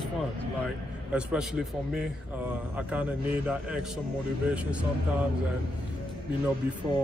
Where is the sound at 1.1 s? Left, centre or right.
Centre.